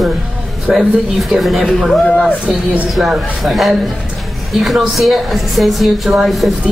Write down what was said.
For everything you've given everyone over the last 10 years as well. Thanks. You can all see it, as it says here, July 15th.